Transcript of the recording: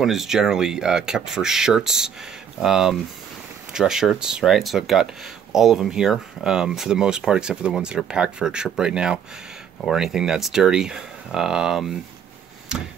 One is generally kept for shirts, dress shirts, right? So I've got all of them here for the most part, except for the ones that are packed for a trip right now or anything that's dirty.